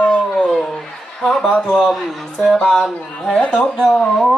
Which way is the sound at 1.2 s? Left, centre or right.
Centre.